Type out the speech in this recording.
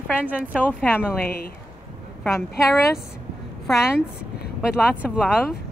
Friends and soul family from Paris, France, with lots of love.